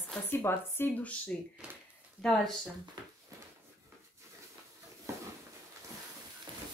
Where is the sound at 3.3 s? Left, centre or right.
Right.